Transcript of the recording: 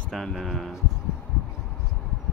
Istana.